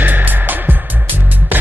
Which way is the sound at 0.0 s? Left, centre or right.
Right.